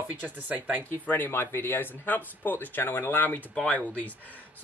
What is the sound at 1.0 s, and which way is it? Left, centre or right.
Speech, left.